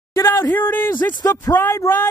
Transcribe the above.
Get out, here it is. It's the Pride Ride.